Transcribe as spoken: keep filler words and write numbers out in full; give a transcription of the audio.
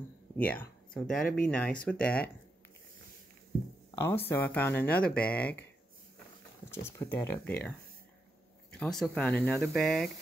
Yeah, so that'll be nice with that. Also, I found another bag. Let's just put that up there. Also found another bag.